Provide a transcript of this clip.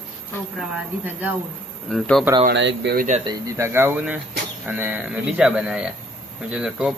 ટોપરાવાળા દીધા ગાઉન. ટોપરાવાળા એક બે વધ્યા હતા, એ દીધા ગાવું ને, અને અમે બીજા બનાવ્યા. મેં કીધું ટોપ.